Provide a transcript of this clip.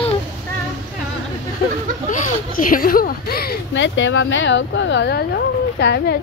Chỉ mua mẹ tệ mà mẹ ở qua rồi đó giống trái mẹ.